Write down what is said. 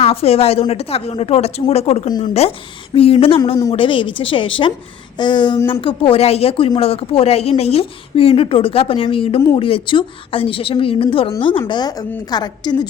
Half wave ആയതുകൊണ്ടിട്ട് തവി കൊണ്ടിട്ട് ഉടച്ചും കൂടെ കൊടുക്കുന്നുണ്ട്. വീണ്ടും നമ്മളൊന്നും കൂടെ വേവിച്ച ശേഷം നമുക്ക് പോരായിക കുരുമുളകൊക്കെ പോരായിക ഉണ്ടെങ്കിൽ വീണ്ടും ഇട്ട് കൊടുക്കുക. അപ്പോൾ ഞാൻ വീണ്ടും മൂടി വെച്ചു. അതിനുശേഷം വീണ്ടും തുറന്നു. നമ്മുടെ കറക്റ്റ്.